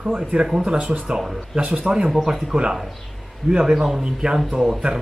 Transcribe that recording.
E ti racconto la sua storia. La sua storia è un po' particolare. Lui aveva un impianto